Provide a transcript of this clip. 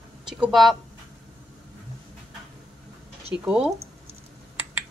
Chico Bob. Chico.